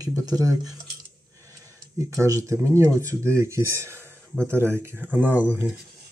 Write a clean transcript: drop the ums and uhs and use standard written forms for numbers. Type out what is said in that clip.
Батарейок і кажете: "Мені от сюди якісь батарейки, аналоги".